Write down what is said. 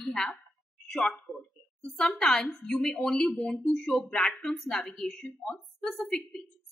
We have shortcode here. So sometimes you may only want to show breadcrumbs navigation on specific pages.